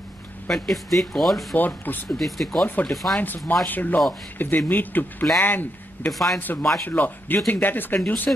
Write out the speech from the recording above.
Well, if they call for defiance of martial law, if they meet to plan defiance of martial law, do you think that is conducive?